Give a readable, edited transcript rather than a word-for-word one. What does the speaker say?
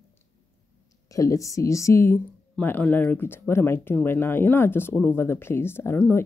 Okay, let's see. You see my online reputation. What am I doing right now? You know, I'm just all over the place. I don't know.